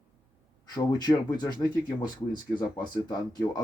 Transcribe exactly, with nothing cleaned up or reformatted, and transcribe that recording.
Що вичерпуються ж не тільки москвинські запаси танків, а